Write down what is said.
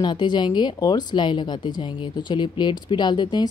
बनाते जाएंगे और सिलाई लगाते जाएंगे। तो चलिए प्लेट्स भी डाल देते हैं।